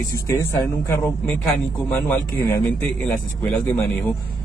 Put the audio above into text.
Si ustedes están en un carro mecánico manual, que generalmente en las escuelas de manejo